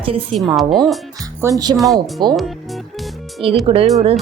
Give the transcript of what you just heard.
பச்சரிசி மாவும் கொஞ்சமாக உப்பும், இது கூடவே ஒரு